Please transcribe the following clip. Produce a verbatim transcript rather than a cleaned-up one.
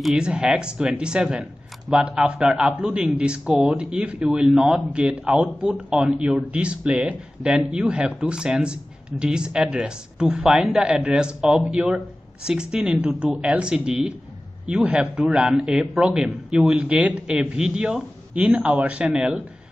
Is hex twenty-seven. But after uploading this code, if you will not get output on your display, then you have to change this address. To find the address of your sixteen into two L C D, you have to run a program. You will get a video in our channel.